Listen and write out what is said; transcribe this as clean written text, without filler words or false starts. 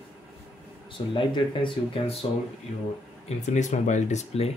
So like that friends, you can solve your Infinix mobile display.